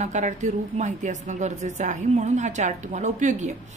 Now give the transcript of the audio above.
नकारार्थी रूप माहिती असणं गरजेचं आहे, म्हणून हा चार्ट तुम्हाला उपयोगी आहे.